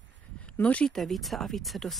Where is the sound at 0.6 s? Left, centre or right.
Left.